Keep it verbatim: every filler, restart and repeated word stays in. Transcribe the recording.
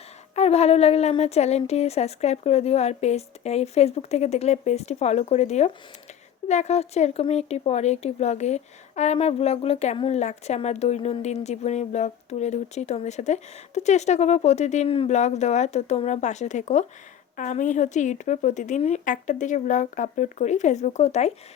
আর ভালো লাগলে আমার চ্যানেলটি সাবস্ক্রাইব করে দিও, আর পেজ এই ফেসবুক থেকে দেখলে পেজটি ফলো করে দিও। দেখা হচ্ছে এরকমই একটি পরে একটি ব্লগে। আর আমার ব্লগগুলো কেমন লাগছে, আমার দৈনন্দিন জীবনের ব্লগ তুলে ধরছি তোমাদের সাথে। তো চেষ্টা করবো প্রতিদিন ব্লগ দেওয়ার, তো তোমরা পাশে থেকো। আমি হচ্ছে ইউটিউবে প্রতিদিন একটার দিকে ব্লগ আপলোড করি, ফেসবুকেও তাই।